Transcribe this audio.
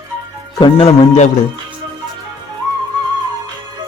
ಕಣ್ಣೆಲ್ಲ ಮಂಜಾಗ್ಬಿಟ್ಟಿದೆ.